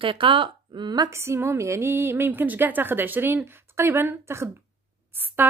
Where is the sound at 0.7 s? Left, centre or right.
Right.